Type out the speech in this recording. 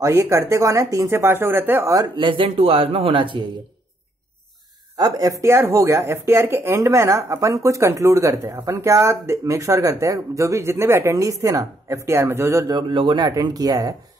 और ये करते कौन है, 3 से 5 लोग रहते हैं और less than 2 hours में होना चाहिए ये। अब FTR हो गया, FTR के एंड में ना अपन कुछ कंक्लूड करते हैं। अपन क्या मेक श्योर करते हैं, जो भी जितने भी अटेंडीज थे ना FTR में, जो जो लोगों ने अटेंड किया है।